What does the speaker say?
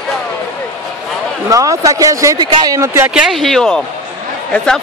Nossa, aqui é gente caindo, tia. Aqui é rio, ó. Essa